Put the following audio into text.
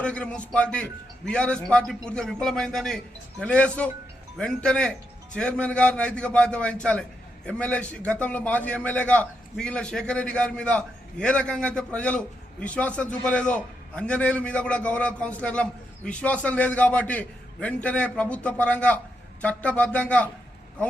Bhuvanagiri municipality BRS party పూర్తిగా విఫలమైందని తెలియజేస్తూ వెంటనే చైర్మన్ గారు నైతిక బాధ్యత వహించాలి. ఎమ్మెల్యే గతంలో మాజీ ఎమ్మెల్యేగా మిగిలిన శేఖర్ రెడ్డి గారి మీద ఏ రకంగా అయితే ప్రజలు విశ్వాసం చూపలేదో ఆంజనేయుల మీద కూడా గౌరవ కౌన్సిలర్ల విశ్వాసం లేదు. కాబట్టి వెంటనే ప్రభుత్వ పరంగా చట్టబద్ధంగా.